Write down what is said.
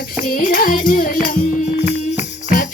పక్షిరాజులం.